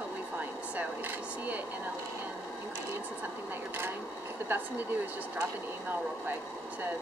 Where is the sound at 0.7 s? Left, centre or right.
Right.